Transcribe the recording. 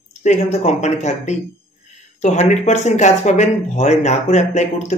তো এখানে তো কোম্পানি থাকবেই। তো 100% কাজ পাবেন, ভয় না করে অ্যাপ্লাই করতে।